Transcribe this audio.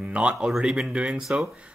Not already been doing so.